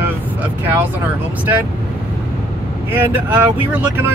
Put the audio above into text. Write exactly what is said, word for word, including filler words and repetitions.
Of, of cows on our homestead. And uh, we were looking on